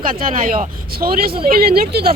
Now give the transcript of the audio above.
같잖아요. 서울에서도 1년 12달.